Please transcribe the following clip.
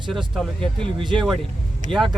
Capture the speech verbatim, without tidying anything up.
शिरस तालुक्यातील विजयवाडी या.